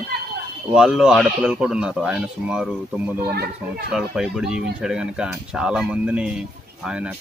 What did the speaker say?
వాళ్ళు ఆడపిల్లలు కూడా ఉన్నారు. ఆయన సుమారు 900 సంవత్సరాలు పైబడి జీవించాడు కనుక చాలామందిని ఆయన.